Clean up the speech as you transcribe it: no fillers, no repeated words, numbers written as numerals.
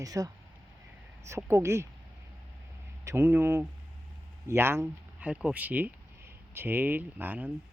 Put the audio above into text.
그래서 속고기 종류, 양 할 거 없이 제일 많은.